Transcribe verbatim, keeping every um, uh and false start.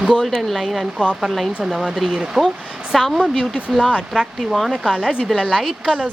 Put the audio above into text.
Golden line and copper lines அந்த மாதிரி இருக்கும். செம்ம பியூட்டிஃபுல்லாக அட்ராக்டிவான கலர்ஸ். இதில் லைட் கலர்ஸ்.